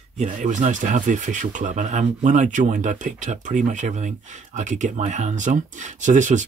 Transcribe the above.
You know, it was nice to have the official club. And when I joined, I picked up pretty much everything I could get my hands on. So this was